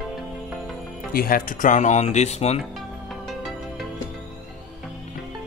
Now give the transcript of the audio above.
You have to turn on this one.